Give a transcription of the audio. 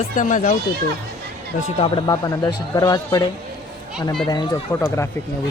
રસ્તામાં જ આવતું હતું, પછી તો આપણે બાપાના દર્શન કરવા જ પડે. અને બધા અહીં જો ફોટોગ્રાફિક ને એવું.